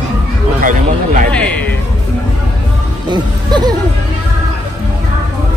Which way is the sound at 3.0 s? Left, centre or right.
Centre.